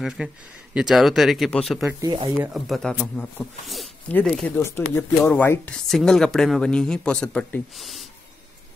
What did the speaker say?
करके ये चारों तरह की पोसत पट्टी। आइए अब बताता हूँ आपको। ये देखिए दोस्तों, ये pure white single कपड़े में बनी हुई पोसत पट्टी।